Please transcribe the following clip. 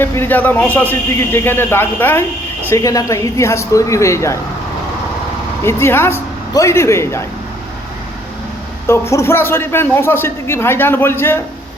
পীরজাদা নওশাদ সিদ্দিকী যেখানে ডাক দেয় সেখানে একটা ইতিহাস তৈরি হয়ে যায়, ইতিহাস তৈরি হয়ে যায়। তো ফুরফুরা শরীফে নওশাদ সিদ্দিকী ভাইজান বলছে,